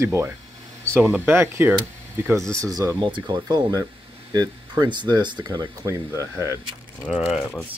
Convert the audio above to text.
Boy. So in the back here, because this is a multicolored filament, it prints this to kind of clean the head. All right, let's